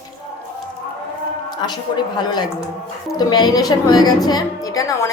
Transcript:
আশা করি ভালো লাগবে। তো ম্যারিনেশন হয়ে গেছে। এটা না অনেক।